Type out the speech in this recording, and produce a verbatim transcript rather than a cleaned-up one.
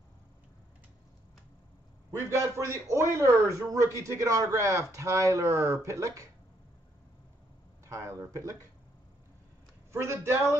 We've got for the Oilers, rookie ticket autograph, Tyler Pitlick. Tyler Pitlick. For the Dallas